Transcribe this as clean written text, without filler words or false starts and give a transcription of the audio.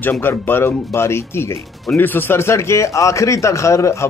जमकर बमबारी की गई। 1967 के आखिरी तक हर